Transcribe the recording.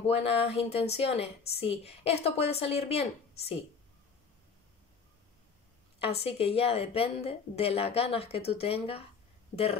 Buenas intenciones, sí. ¿Esto puede salir bien? Sí. Así que ya depende de las ganas que tú tengas de